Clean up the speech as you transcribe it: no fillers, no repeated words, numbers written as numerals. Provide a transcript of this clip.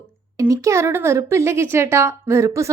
എനിക്ക് ആരോടും വെറുപ്പില്ല കിച്ചേട്ടാ. വെറുപ്പ്.